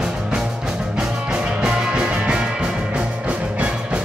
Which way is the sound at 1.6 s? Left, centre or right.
Centre.